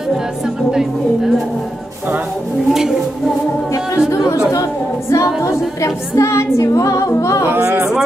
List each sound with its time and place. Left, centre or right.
0.7 s a woman's voice: centre
2.7 s a woman's voice: centre
5.1 s female singing: left
7.4 s speech: right